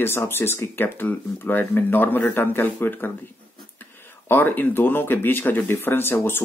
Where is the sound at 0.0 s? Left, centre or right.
Left.